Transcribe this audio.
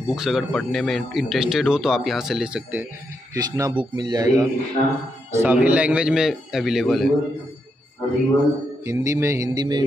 Books अगर पढ़ने में इंटरेस्टेड हो तो आप यहाँ से ले सकते हैं। कृष्णा बुक मिल जाएगा, सभी लैंग्वेज में अवेलेबल है। हिंदी में।